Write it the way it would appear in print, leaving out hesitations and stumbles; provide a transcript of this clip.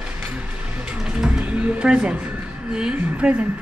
Present. Present.